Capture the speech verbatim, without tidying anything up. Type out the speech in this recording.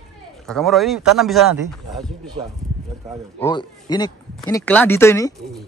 Kakak Moro, ini tanam bisa nanti? Ya, bisa. Ya, tanam. Oh, ini ini keladi tuh ini.